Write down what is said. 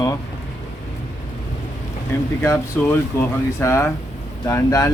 Empty capsule, kuha kang isa. Dahan-dahan.